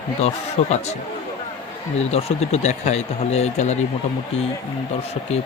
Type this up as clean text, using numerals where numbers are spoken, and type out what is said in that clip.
দর্শক আছে। যদি দর্শকদের একটু দেখাই তাহলে গ্যালারি মোটামুটি দর্শকে।